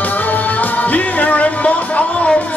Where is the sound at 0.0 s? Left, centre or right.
Left.